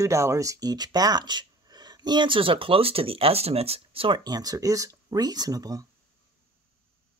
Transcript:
$2 each batch. The answers are close to the estimates, so our answer is reasonable.